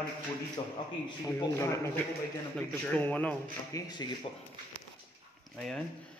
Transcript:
Po dito. Okay, sige po. Ayun, Kuha po kayo dyan ng picture. Nagdugtungan na. Okay, sige po. Ayan.